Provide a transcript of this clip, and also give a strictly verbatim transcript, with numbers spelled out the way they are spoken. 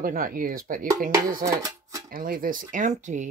Not use, but you can use it and leave this empty.